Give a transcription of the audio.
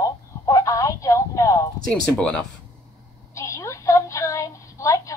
Or I don't know. Seems simple enough. Do you sometimes like to